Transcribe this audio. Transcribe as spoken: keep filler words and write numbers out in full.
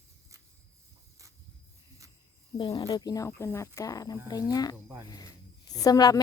เบิ่งเอาเด้อพี่น้องเพิ่นมัดกะนะบ่ได้ยาก สำหรับ